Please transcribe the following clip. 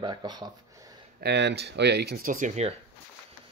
Back off. And, oh yeah, you can still see them here.